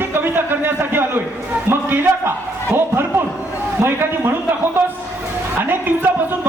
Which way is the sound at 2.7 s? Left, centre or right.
Right.